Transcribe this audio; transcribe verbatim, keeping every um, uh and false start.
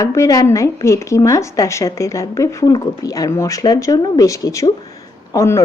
লাগবে রান্নায় ভেটকি মাছ, তার সাথে লাগবে ফুলকপি, আর মশলার জন্য বেশ কিছু অন্য।